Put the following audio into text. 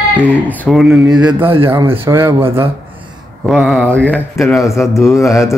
कि सोने नहीं देता, जहाँ मैं सोया हुआ था वहाँ आ गया। इतना सा दूर है तो।